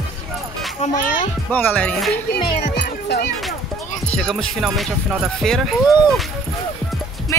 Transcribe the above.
Amanhã? Bom, galerinha. 5:30 da tarde só. Chegamos finalmente ao final da feira.